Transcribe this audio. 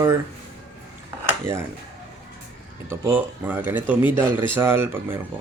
Yan. Ito po, mga ganito, Medal, Rizal, pag mayroon po.